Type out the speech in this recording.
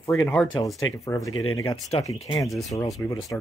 Friggin' hardtail is taking forever to get in. It got stuck in Kansas, or else we would have started.